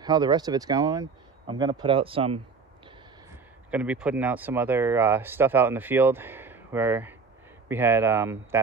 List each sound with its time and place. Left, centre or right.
0.0 s speech: centre
3.7 s speech: centre